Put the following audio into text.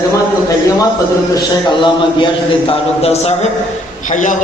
জামাতুল কাইয়্যিমা ফজিলাতুশ শেখ আল্লামা গিয়াসউদ্দিন তালুকদার সাহেব। হাইয়া।